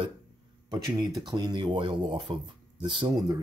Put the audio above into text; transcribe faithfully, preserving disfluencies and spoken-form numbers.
But you need to clean the oil off of the cylinder.